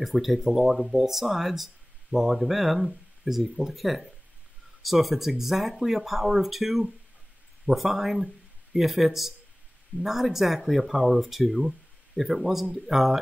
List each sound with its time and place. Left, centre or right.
0.0 s speech: centre